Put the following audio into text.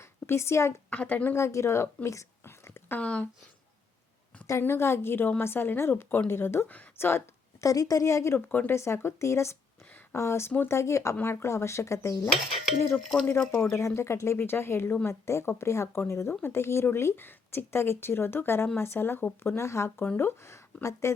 ಬಿಸಿಯಾಗಿ ತಣ್ಣಗಾಗಿರೋ ಮಸಾಲೆನ ರುಬ್ಕೊಂಡಿರೋದು. ಸೊ ಅದು ತರಿ ತರಿಯಾಗಿ ರುಬ್ಕೊಂಡ್ರೆ ಸಾಕು, ತೀರಾ ಸ್ಮೂತಾಗಿ ಮಾಡ್ಕೊಳ್ಳೋ ಅವಶ್ಯಕತೆ ಇಲ್ಲ. ಇಲ್ಲಿ ರುಬ್ಕೊಂಡಿರೋ ಪೌಡರ್ ಅಂದರೆ ಕಡಲೆ ಬೀಜ, ಎಳ್ಳು ಮತ್ತು ಕೊಬ್ಬರಿ ಹಾಕ್ಕೊಂಡಿರೋದು, ಮತ್ತು ಈರುಳ್ಳಿ ಚಿಕ್ಕದಾಗಿ ಹೆಚ್ಚಿರೋದು, ಗರಂ ಮಸಾಲ, ಉಪ್ಪನ್ನ ಹಾಕ್ಕೊಂಡು ಮತ್ತು.